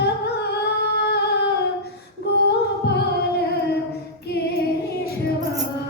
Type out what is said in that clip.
Gopala Keshava.